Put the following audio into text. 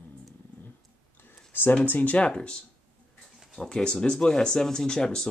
17 chapters. Okay, so this book has 17 chapters. So